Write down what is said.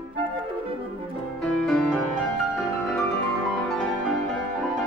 (no speech)